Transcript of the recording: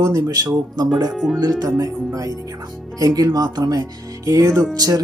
നിമിഷവും നമ്മുടെ ഉള്ളിൽ തന്നെ ഉണ്ടായിരിക്കണം. എങ്കിൽ മാത്രമേ ഏതു ചെറിയ